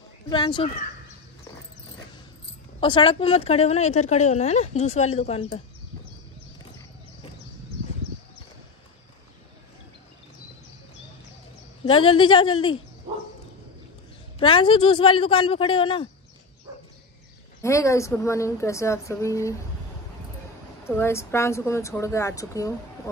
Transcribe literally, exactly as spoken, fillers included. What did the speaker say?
प्रांशु, और सड़क पे मत खड़े होना, इधर खड़े होना है ना, जूस वाली दुकान पे। जाओ जल्दी, जाओ जल्दी। प्रांशु जूस वाली दुकान पे खड़े होना। Hey guys, good morning, कैसे आप सभी? तो गाइस प्रांशु को मैं छोड़ के आ चुकी हूँ।